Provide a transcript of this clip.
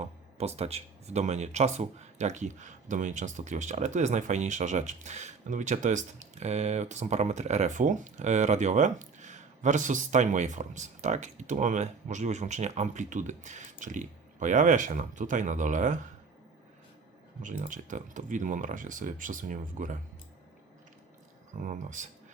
Postać w domenie czasu, jak i w domenie częstotliwości. Ale tu jest najfajniejsza rzecz. Mianowicie to są parametry RF-u radiowe versus time waveforms. Tak? I tu mamy możliwość włączenia amplitudy, czyli pojawia się nam tutaj na dole, może inaczej, to widmo na razie sobie przesuniemy w górę. Ono nas.